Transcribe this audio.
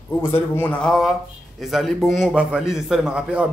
Oyo bozali komona awa ezali bongo bavalise esalemaka mpe awa.